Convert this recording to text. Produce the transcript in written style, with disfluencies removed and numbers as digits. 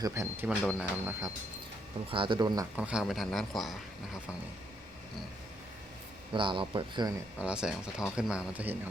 คือแผ่นที่มันโดนน้ำนะครับ ลูกค้าจะโดนหนักค่อนข้างไปทางด้านขวานะครับฝั่งนี้ เวลาเราเปิดเครื่องเนี่ยเวลาแสงสะท้อนขึ้นมามันจะเห็น